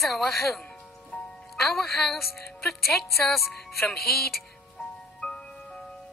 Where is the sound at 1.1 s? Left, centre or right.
Left.